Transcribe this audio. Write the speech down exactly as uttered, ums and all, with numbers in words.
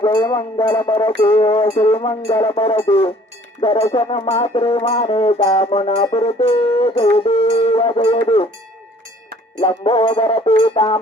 जय मंगल मूर्ती, श्री मंगल मूर्ती, दर्शन मात्रे माने कामना पुरते. जय देव जय देव लंबोदर. पीतांबर.